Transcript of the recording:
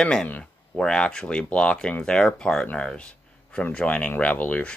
Women were actually blocking their partners from joining revolution.